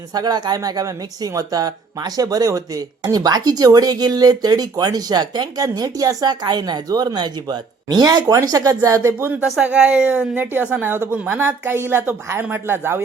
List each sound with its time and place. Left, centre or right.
0.1 s speech: right
5.6 s speech: right
9.3 s speech: centre
10.3 s speech: right